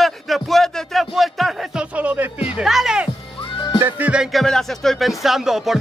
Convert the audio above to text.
Después de tres vueltas eso solo decide. ¡Dale! Deciden que me las estoy pensando por